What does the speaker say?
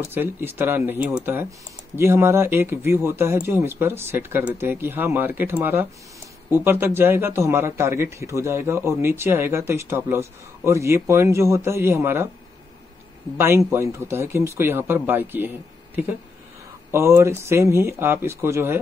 Cell इस तरह नहीं होता है। ये हमारा एक व्यू होता है जो हम इस पर सेट कर देते हैं कि हाँ मार्केट हमारा ऊपर तक जाएगा तो हमारा टारगेट हिट हो जाएगा और नीचे आएगा तो स्टॉप लॉस। और ये पॉइंट जो होता है ये हमारा बाइंग पॉइंट होता है कि हम इसको यहाँ पर बाय किए हैं, ठीक है। और सेम ही आप इसको जो है।